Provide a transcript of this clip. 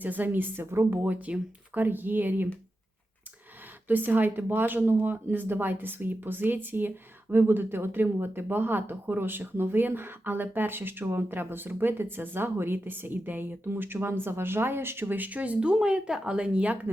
За місце в роботі, в кар'єрі. Досягайте бажаного, не здавайте свої позиції, ви будете отримувати багато хороших новин, але перше, що вам треба зробити, це загорітися ідеєю, тому що вам заважає, що ви щось думаєте, але ніяк не